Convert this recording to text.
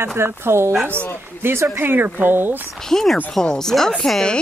The poles. These are painter poles. Painter poles. Yes, okay.